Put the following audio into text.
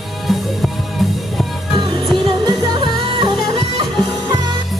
道の向こう側。